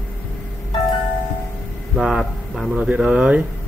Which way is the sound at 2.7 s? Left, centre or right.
Centre.